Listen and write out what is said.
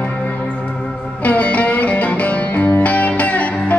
(no speech)